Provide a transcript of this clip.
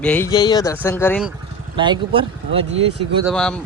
બેસી જઈએ દર્શન કરીને બાઇક ઉપર. હવે જઈએ સીધું તમામ.